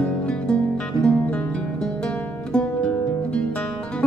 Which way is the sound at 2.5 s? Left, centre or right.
Left.